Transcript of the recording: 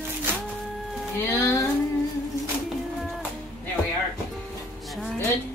And there we are. That's good.